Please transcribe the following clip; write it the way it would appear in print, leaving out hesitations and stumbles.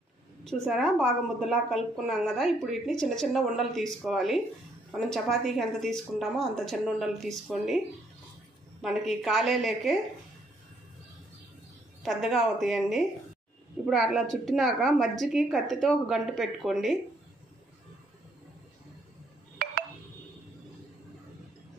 చూసారా, బాగా ముద్దలా కలుపుకున్నాం కదా. ఇప్పుడు వీటిని చిన్న చిన్న ఉండలు తీసుకోవాలి. మనం చపాతీకి ఎంత తీసుకుంటామో అంత చిన్న ఉండలు తీసుకోండి. మనకి కాలేలేకే పెద్దగా అవుతాయండి. ఇప్పుడు అట్లా చుట్టినాక మజ్జికి కత్తితో ఒక గంటు పెట్టుకోండి.